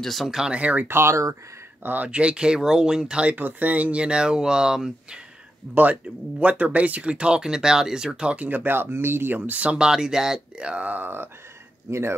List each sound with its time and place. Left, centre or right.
0.0 s speech: centre
0.3 s speech: centre
0.6 s speech: right
0.8 s speech: right
1.8 s speech: right
2.0 s speech: right
3.3 s speech: right; by 5.2 s centre
5.8 s speech: right
8.5 s speech: right
9.4 s speech: right; by 10.7 s centre
10.7 s speech: right
11.9 s speech: right